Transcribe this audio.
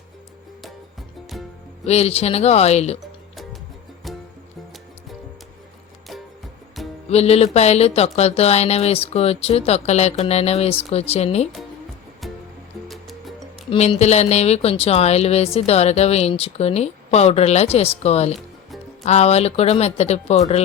వేరుశనగ ఆయిల్, వెల్లుల్లిపాయలు తొక్కలతో అయినా వేసుకోవచ్చు, తొక్క లేకుండా అయినా వేసుకోవచ్చు అండి. మెంతులు అనేవి కొంచెం ఆయిల్ వేసి దోరగా వేయించుకొని పౌడర్లా చేసుకోవాలి. ఆవాలు కూడా మెత్తటి పౌడర్.